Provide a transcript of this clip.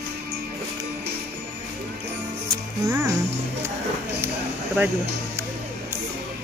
Pakai baju.